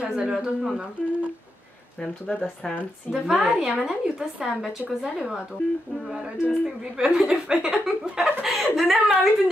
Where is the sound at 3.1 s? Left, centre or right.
Centre.